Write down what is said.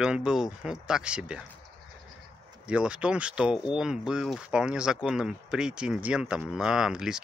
Он был, ну, так себе. Дело в том, что он был вполне законным претендентом на английский.